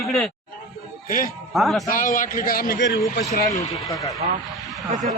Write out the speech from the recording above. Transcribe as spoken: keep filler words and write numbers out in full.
हे डाळ वाटली का? आम्ही घरी उपाशी राहिलो होतो का काय?